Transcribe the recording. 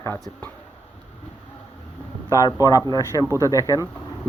আছে। তারপর আপনার শ্যাম্পুতে দেখেন।